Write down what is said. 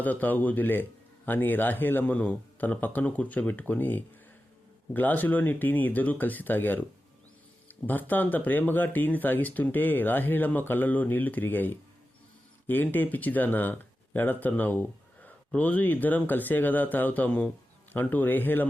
తాగుదులే అని రాహేలమ్మను తన పక్కన కూర్చోబెట్టుకుని గ్లాసులోని టీని ఇద్దరూ కలిసి తాగారు. భర్త అంత ప్రేమగా టీని తాగిస్తుంటే రాహేలమ్మ కళ్ళల్లో నీళ్లు తిరిగాయి. ఏంటే పిచ్చిదానా ఎడత్తన్నావు? రోజూ ఇద్దరం కలిసే కదా తాగుతాము అంటూ రేహేలమ్మ.